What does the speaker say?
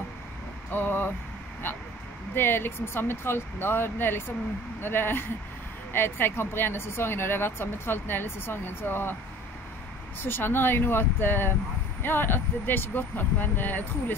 Og ja, det er liksom samme tralten, da. Det er liksom når det er tre kamper igjen i sesongen, og det har vært samme tralten hele sesongen, så kjenner jeg nå at ja, at det er ikke godt nok, men utrolig.